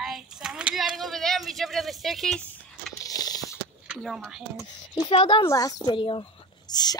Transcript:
Alright, so I'm gonna be riding over there. I'm gonna be jumping down the staircase. These are all my hands. He fell down last video.